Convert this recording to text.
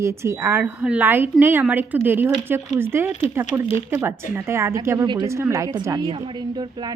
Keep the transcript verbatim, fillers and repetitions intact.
দিয়েছি। আর লাইট নেই, আমার একটু দেরি হচ্ছে খুঁজতে, ঠিকঠাক করে দেখতে পাচ্ছি না, তাই আদিকে আবার বলেছিলাম লাইটটা জ্বালিয়ে দে। আমার ইনডোর প্লান্ট।